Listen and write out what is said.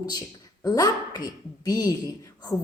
Лапки білі.